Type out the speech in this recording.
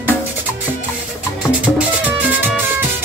(no speech)